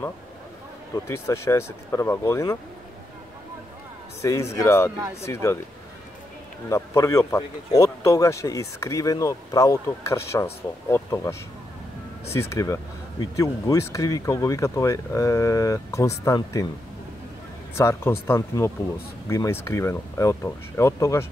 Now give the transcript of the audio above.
До 361 година се изгради на првиот пат. Од тогаш е искривено правото кршćанство. Од тогаш се искриви. И ти го искриви, како го викат овој, Константин. Цар Константинопулос го има искривено. Е, од тогаш. Е, од тогаш.